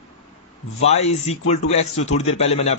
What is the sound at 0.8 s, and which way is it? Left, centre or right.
A man's voice, centre.